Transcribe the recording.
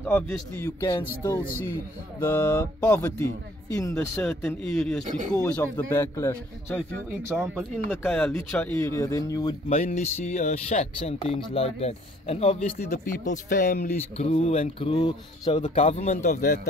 Obviously, you can still see the poverty in the certain areas because of the backlash. So if you, example, in the Khayelitsha area, then you would mainly see shacks and things like that. And obviously the people's families grew and grew. So the government of that